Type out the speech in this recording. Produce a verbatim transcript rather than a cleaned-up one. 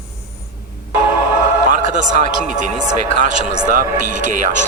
Arkada sakin bir deniz ve karşımızda bilge yaşlı.